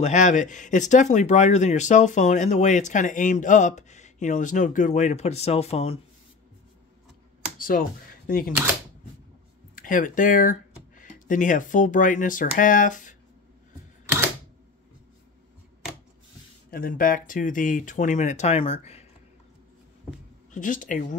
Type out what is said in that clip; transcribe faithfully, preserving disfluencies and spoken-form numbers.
To have it. It's definitely brighter than your cell phone, and the way it's kinda aimed up, you know, there's no good way to put a cell phone. So then you can have it there. Then you have full brightness or half, and then back to the twenty minute timer. So just a